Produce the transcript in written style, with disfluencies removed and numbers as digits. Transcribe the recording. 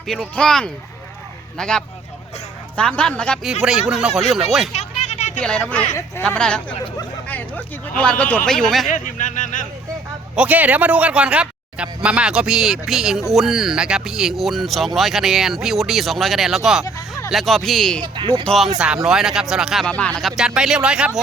พี่ลูกท่อง นะครับ สามท่านนะครับอีกผู้ใดอีกคนหนึ่งเราขอลืมเลยโอ้ย พี่อะไรนะไม่รู้จำไม่ได้แล้ว เมื่อวานก็จดไปอยู่ไหม โอเค เดี๋ยวมาดูกันก่อนครับกับมาม่าก็พี่อิงอุ่นนะครับพี่อิงอุ่น200 คะแนนพี่อูดดี้200 คะแนนแล้วก็พี่รูปทอง 300นะครับสำหรับค่ามาม่านะครับจัดไปเรียบร้อยครับผม